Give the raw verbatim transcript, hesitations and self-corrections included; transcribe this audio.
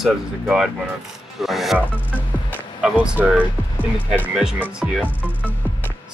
Serves as a guide when I'm drawing it up. I've also indicated measurements here.